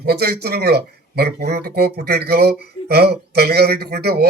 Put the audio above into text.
ప్రోత్సహిస్తున్నాం కూడా. మరి పుట్టుకో పుట్టెటుకలో తల్లిగారింటికి ఉంటే.